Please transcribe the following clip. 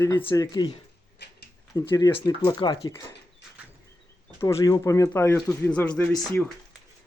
Дивіться, який інтересний плакатик. Теж його пам'ятаю, тут він завжди висів.